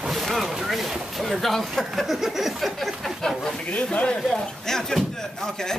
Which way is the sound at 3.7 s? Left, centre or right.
Left.